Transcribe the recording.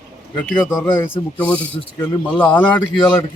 గట్టిగా ధర్నా వేసి ముఖ్యమంత్రి దృష్టికి వెళ్ళి మళ్ళీ ఆనాటికి ఇవాళకి.